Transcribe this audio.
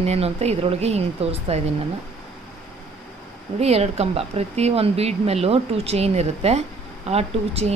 ಇನ್ನೇನು ಅಂತ ಇದರೊಳಗೆ ಹಿಂಗೆ ತೋರಿಸ್ತಾ ಇದ್ದೀನಿ ನಾನು. ನೋಡಿ, ಎರಡು ಕಂಬ, ಪ್ರತಿ ಒಂದು ಬೀಡ್ ಮೇಲೂ 2 ಚೈನ್ ಇರುತ್ತೆ. ಆ 2 ಚೈನ್.